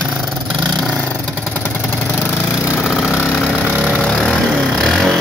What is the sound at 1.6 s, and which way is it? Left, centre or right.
Vehicle, left.